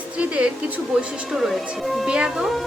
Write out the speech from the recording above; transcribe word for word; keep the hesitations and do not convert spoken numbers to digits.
স্ত্রীদের কিছু বৈশিষ্ট্য রয়েছে। বেয়াদব।